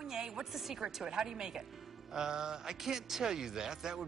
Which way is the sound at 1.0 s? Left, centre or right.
Right.